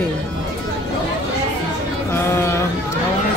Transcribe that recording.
I want to